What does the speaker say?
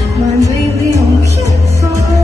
My baby, I'm here for.